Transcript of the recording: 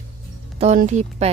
ต้นที่